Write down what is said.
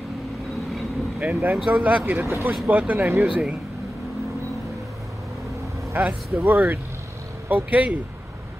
And I'm so lucky that the push button I'm using has the word okay.